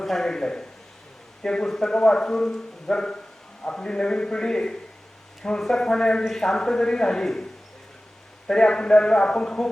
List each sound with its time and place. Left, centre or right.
0.0 s speech: centre
8.4 s speech: centre